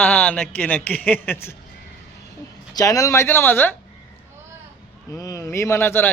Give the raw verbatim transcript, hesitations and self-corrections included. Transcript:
हा, नक्की नक्कीच. चॅनल माहिती ना माझं? हम्म, मी मनाचा.